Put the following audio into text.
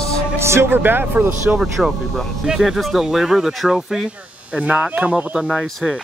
Silver bat for the silver trophy, bro. You can't just deliver the trophy and not come up with a nice hit.